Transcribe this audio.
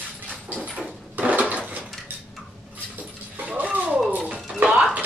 Oh, lock.